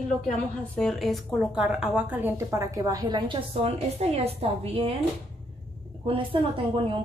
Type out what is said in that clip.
Lo que vamos a hacer es colocar agua caliente para que baje la hinchazón. Esta ya está bien. Con esta no tengo ni un